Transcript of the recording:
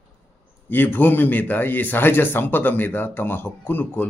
ఈ భూమి మీద, ఈ సహజ సంపద మీద తమ హక్కును.